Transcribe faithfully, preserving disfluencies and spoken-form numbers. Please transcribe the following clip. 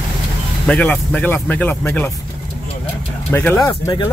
Make a left, make a left, make a left, make a left. Make a left, make a left.